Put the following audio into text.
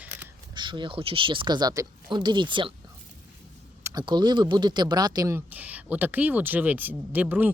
Що я хочу ще сказати? От дивіться, коли ви будете брати отакий от живець, де бруньки